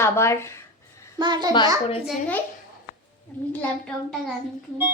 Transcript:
আবার বার করেছে। আমি ল্যাপটপটা গান।